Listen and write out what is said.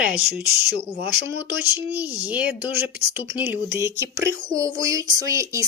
Попереджують, що у вашому оточенні є дуже підступні люди, які приховують своє.